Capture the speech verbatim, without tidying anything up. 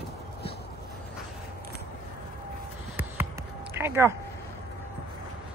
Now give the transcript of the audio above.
Hi, girl.